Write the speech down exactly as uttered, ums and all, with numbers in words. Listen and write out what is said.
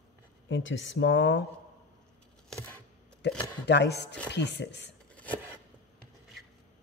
into small diced pieces.